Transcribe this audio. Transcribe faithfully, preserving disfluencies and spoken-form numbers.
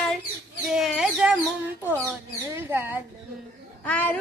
வேதமும் பொருள்களும்.